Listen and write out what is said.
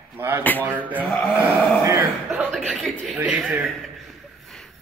My eyes are watering down. It's here. I don't think I can take it. It's here.